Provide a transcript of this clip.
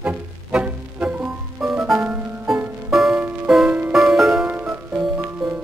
(no speech)